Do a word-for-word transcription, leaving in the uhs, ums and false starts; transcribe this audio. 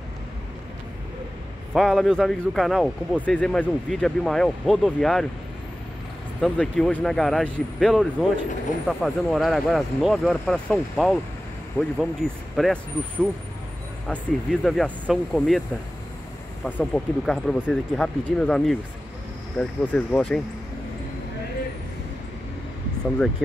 Fala, meus amigos do canal, com vocês aí mais um vídeo Abimael Rodoviário. Estamos aqui hoje na garagem de Belo Horizonte. Vamos estar fazendo um horário agora às nove horas para São Paulo. Hoje vamos de Expresso do Sul a serviço da Aviação Cometa. Vou passar um pouquinho do carro para vocês aqui rapidinho, meus amigos. Espero que vocês gostem, hein? Estamos aqui.